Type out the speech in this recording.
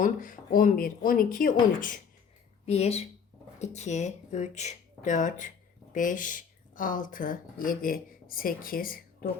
10, 11, 12, 13. 1, 2, 3, 4, 5, 6, 7, 8, 9.